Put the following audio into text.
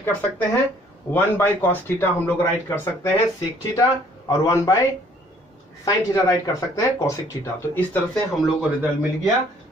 कर सकते हैं 1 by cos theta हम लोग राइट कर सकते हैं सेक थीटा, और 1 by sine theta right कर सकते हैं कॉसेक थीटा। तो इस तरह से हम लोग को रिजल्ट मिल गया।